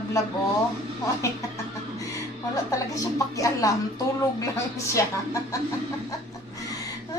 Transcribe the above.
Love, oh. Wala talaga siya pakialam. Tulog lang siya.